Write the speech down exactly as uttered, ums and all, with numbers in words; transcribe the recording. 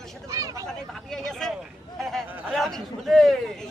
সাথে কোনো কথা নেই, ভাবি আইয়াছে। আরে আমি শুনে।